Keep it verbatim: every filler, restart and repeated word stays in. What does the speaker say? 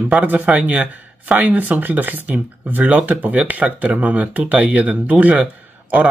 Bardzo fajnie. Fajne są przede wszystkim wloty powietrza, które mamy tutaj, jeden duży.